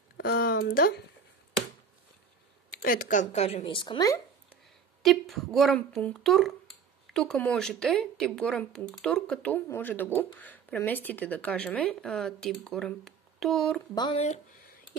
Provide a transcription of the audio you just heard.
Да. Е така да кажем искаме. Тип горен пунктур. Тук можете тип горен пунктур, като може да го преместите, да кажем, тип горен пунктур, банер.